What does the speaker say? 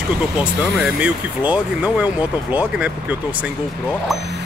Que eu tô postando é meio que vlog, não é um motovlog, né? Porque eu tô sem GoPro.